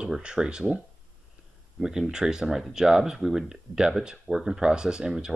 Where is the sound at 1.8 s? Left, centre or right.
Centre.